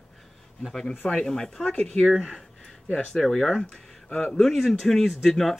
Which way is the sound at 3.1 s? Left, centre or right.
Centre.